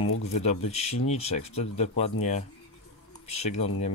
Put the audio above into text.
Mógł wydobyć silniczek. Wtedy dokładnie przyglądniemy.